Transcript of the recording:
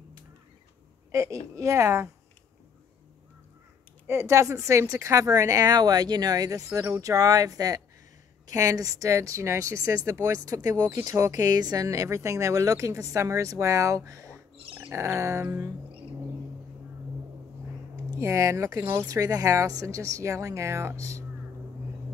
Yeah. It doesn't seem to cover an hour, you know, this little drive that Candace did. You know, she says the boys took their walkie-talkies and everything. They were looking for Summer as well. Yeah, and looking all through the house and just yelling out.